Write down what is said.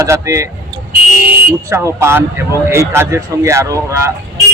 যাতে উৎসাহ পান এবং এই কাজের সঙ্গে আরও ওরা।